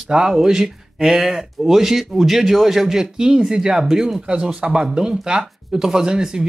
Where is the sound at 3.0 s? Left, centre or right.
Centre.